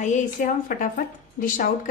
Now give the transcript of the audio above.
आइए इसे हम फटाफट डिश आउट।